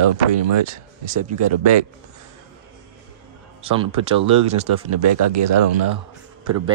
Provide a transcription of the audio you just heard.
Pretty much, except you got a back. Something to put your luggage and stuff in the back, I guess. I don't know. Put a